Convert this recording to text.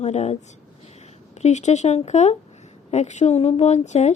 মহারাজ। পৃষ্ঠা সংখ্যা 149।